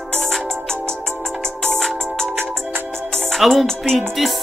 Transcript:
I won't be